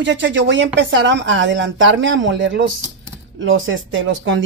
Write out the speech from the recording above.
Muchachas, yo voy a empezar a adelantarme a moler los condimentos.